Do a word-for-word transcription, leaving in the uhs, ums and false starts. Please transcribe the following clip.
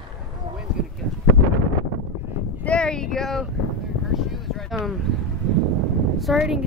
The wind's gonna catch it. There you go. Her shoe is right. Um, sorry I didn't get.